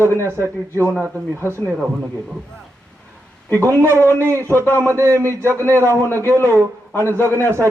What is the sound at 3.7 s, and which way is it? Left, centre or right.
Speech, right.